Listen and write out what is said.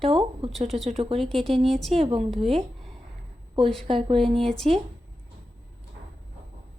খুব ছোট ছোট করে কেটে নিয়েছি এবং ধুয়ে পরিষ্কার করে নিয়েছি।